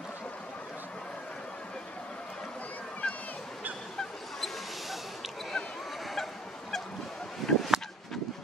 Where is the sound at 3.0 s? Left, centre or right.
Left.